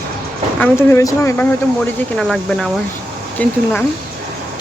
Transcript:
আমি তো ভেবেছিলাম এবার হয়তো মরিচই কেনা লাগবে না আমার, কিন্তু না।